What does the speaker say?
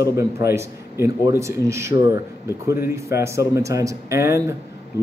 Settlement price in order to ensure liquidity, fast settlement times, and